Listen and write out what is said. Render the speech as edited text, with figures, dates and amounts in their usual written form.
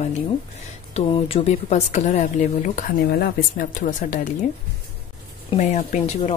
वाली हूँ। तो जो भी आपके पास कलर अवेलेबल हो खाने वाला, आप इसमें आप थोड़ा सा डालिए। मैं यहाँ पिंच भर।